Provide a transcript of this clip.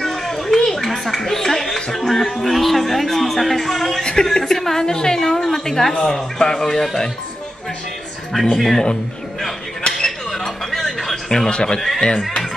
Masakit siya. Mahapdi siya, guys. Masakit. Kasi maano siya, no? Matigas. Pakaw yata eh. Bumuon. Ayan, masakit. Ayan.